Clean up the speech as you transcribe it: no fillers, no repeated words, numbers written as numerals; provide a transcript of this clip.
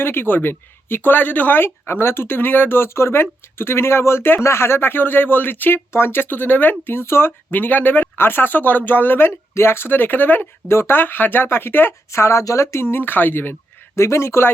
জন্য কী করবেন, ইকোলাই যদি হয় আপনারা তুতে ভিনিগারের ডোজ করবেন। তুতে ভিনিগার বলতে আপনার 1000 পাখি অনুযায়ী বল দিচ্ছি, 50 তুতে নেবেন, 300 ভিনিগার নেবেন আর 700 গরম জল নেবেন, দিয়ে একসাথে রেখে দেবেন, দিয়ে ওটা 1000 পাখিতে সারা জলে 3 দিন খাইয়ে দেবেন, দেখবেন ইকোলাই।